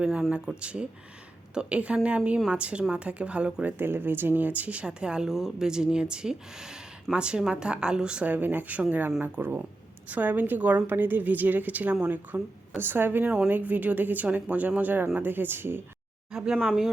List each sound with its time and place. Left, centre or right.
0.0 s a woman's voice: centre; by 15.8 s right
16.3 s speech: centre